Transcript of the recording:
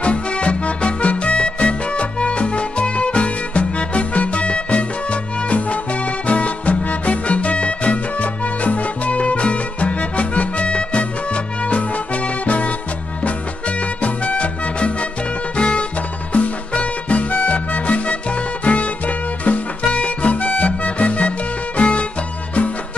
(no speech)